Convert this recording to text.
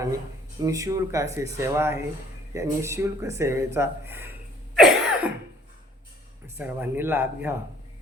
आणि निशुल्क अशी सेवा आहे. या निशुल्क सेवेचा सर्वांनी लाभ घ्यावा.